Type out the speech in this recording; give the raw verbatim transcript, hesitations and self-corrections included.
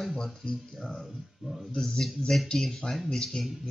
What we uh, the Z T L file which came.